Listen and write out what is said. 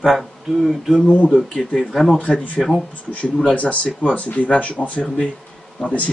Par deux mondes qui étaient vraiment très différents, parce que chez nous, l'Alsace, c'est quoi? C'est des vaches enfermées dans des